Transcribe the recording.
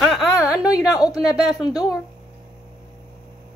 I know you're not open that bathroom door.